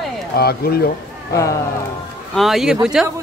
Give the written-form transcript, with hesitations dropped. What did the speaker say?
아, 그걸요? 와. 아, 이게 뭐죠?